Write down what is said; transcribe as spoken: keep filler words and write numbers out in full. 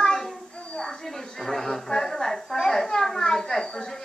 Пожалей, пожалей, погладь, погладь. Кать, пожалей.